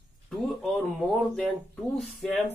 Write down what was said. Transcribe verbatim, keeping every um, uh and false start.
Two or more than two same.